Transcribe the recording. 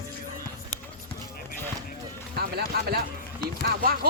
ข้ามไปแล้วข้ามไปแล้วทีมข้ามว่าง